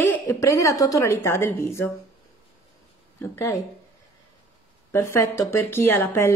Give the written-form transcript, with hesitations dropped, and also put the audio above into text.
E prendi la tua tonalità del viso. Ok? Perfetto per chi ha la pelle.